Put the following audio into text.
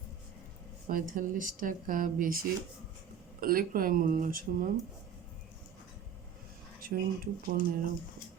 45 টাকা বেশি হলে ক্রয় মূল্য সমান 100 ইন্টু 15।